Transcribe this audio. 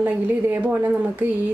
ഉണ്ടെങ്കിൽ ഇതേപോലെ നമുക്ക് ഈ